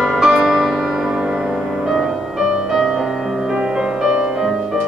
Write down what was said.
(no speech)